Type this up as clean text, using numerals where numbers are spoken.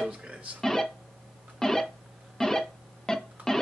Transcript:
Those guys.